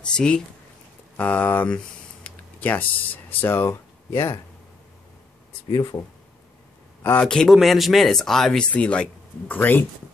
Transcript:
See? Yes. So, yeah. It's beautiful. Cable management is obviously, like, great.